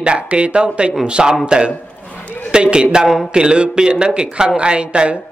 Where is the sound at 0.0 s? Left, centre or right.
Right.